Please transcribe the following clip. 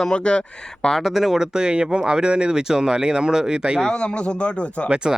നമുക്ക് പാട്ടത്തിന് കൊടുത്തു കഴിഞ്ഞപ്പം അവർ തന്നെ ഇത് വെച്ച് തന്നോ, അല്ലെങ്കിൽ നമ്മൾ ഈ തൈ നമ്മൾ സ്വന്തമായിട്ട് വെച്ചതാണ്.